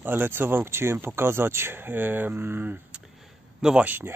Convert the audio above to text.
Ale co wam chciałem pokazać? No właśnie.